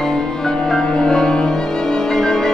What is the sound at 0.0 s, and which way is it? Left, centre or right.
Cello, centre.